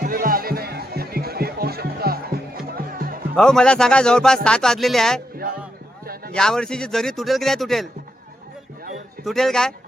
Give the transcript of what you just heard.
भाऊ, मला सांगा, जवळपास 7 वाजलेले आहे. यावर्षीची जरी तुटेल की नाही तुटेल? तुटेल काय?